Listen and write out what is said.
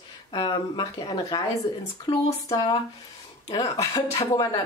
Macht ihr eine Reise ins Kloster, ja, wo man dann